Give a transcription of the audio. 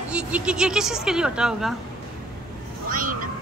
ये किस चीज़ के लिए होता होगा?